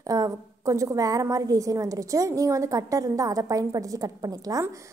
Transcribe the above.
கொஞ்சம் வேறு மாதிரி டிசைன் வந்துருச்சு. நீங்கள் வந்து கட்டர் இருந்தால் அதை பயன்படுத்தி கட் பண்ணிக்கலாம்.